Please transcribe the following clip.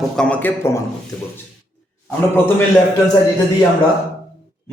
আমাকে প্রমাণ করতে বলছে। আমরা প্রথমে left hand side এটা দিয়ে আমরা।